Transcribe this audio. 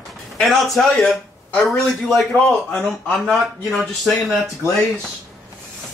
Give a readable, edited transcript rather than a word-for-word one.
And I'll tell you, I really do like it all. I'm not, you know, just saying that to glaze.